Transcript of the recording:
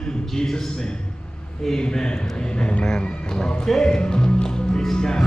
In Jesus' name. Amen. Amen. Amen. Amen. Okay. Praise God.